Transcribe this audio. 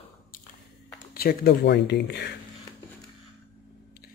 Check the winding.